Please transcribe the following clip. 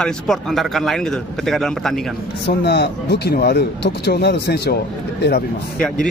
Saling support antar rekan lain gitu ketika dalam pertandingan. そんな武器のある特徴のある選手を選びます。 Ya, jadi.